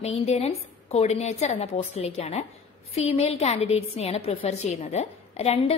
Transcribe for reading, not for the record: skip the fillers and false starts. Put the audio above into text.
Maintenance coordinator എന്ന പോസ്റ്റിലേക്കാണ്. Female കാൻഡിഡേറ്റ്സിനെയാണ് prefer ചെയ്യുന്നത്. 2.